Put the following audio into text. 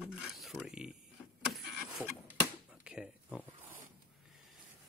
3, 4. Okay. Oh.